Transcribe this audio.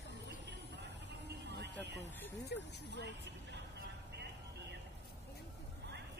Вот такой шик.